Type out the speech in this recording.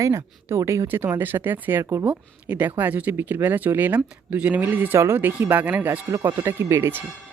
তাই না? তো ওটাই হচ্ছে তোমাদের সাথে আজ শেয়ার করব। এই দেখো আজ হচ্ছে বিকেলবেলা চলে এলাম দুজনে মিলে যে চলো দেখি বাগানের গাছগুলো কতটা কি বেড়েছে।